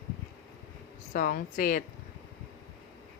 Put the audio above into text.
27